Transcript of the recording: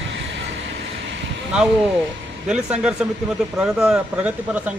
ನಾವು ದಲಿತ ಸಂಘರ್ಷ ಸಮಿತಿ ಮತ್ತು ಪ್ರಗತಿಪರ ಸಂಘ.